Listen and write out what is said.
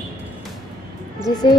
जिसे।